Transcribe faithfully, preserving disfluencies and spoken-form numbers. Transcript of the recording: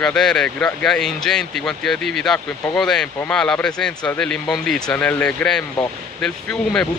Cadere ingenti quantitativi d'acqua in poco tempo, ma la presenza dell'immondizia nel grembo del fiume.